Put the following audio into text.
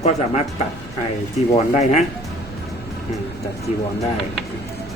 ก็สามารถตัดไอจีวรได้นะ ตัดจีวรได้